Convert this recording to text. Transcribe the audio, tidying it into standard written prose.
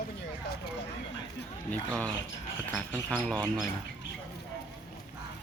นี่ก็อากาศค่อนข้างร้อนหน่อยนะ